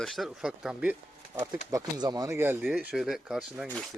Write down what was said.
Arkadaşlar, ufaktan bir artık bakım zamanı geldi. Şöyle karşıdan göstereyim.